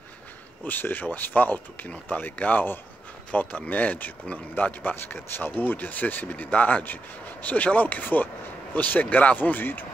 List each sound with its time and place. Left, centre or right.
0.7 s speech: left